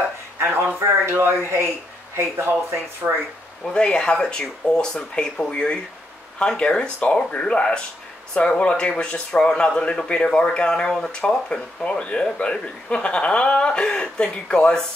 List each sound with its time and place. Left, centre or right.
0.4 s speech: right
3.6 s speech: centre